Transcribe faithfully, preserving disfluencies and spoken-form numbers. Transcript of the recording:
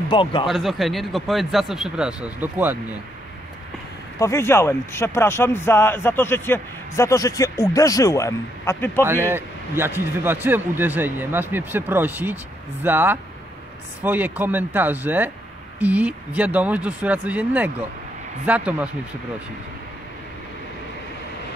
Boga. Bardzo chętnie, tylko powiedz, za co przepraszasz, dokładnie. Powiedziałem, przepraszam za, za to, że cię, za to, że cię uderzyłem. A ty powie... Ale ja ci wybaczyłem uderzenie, masz mnie przeprosić za swoje komentarze i wiadomość do Szczura Codziennego. Za to masz mnie przeprosić.